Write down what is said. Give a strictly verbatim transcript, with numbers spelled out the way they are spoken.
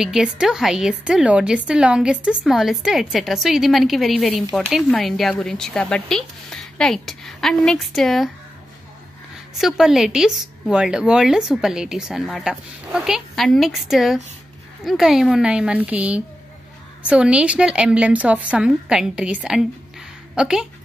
Biggest, highest, largest, longest, smallest, etcetera. So ఇది మనకి very very important మన India గురించి కాబట్టి, right. And next superlatives world world superlatives అనమాట. Okay, and next ఇంకా ఏమున్నాయి మనకి? So national emblems of some countries and okay.